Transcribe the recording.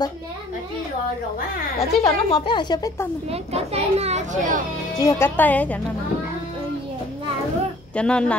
Chỉ là nó mà bé là bé tân. Chỉ là cái tay ấy cho nó. Cho nó.